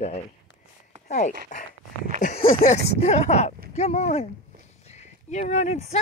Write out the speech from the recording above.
Hey. Stop. Come on. You're running.